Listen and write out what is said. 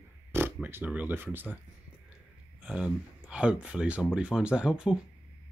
Makes no real difference there. Hopefully somebody finds that helpful.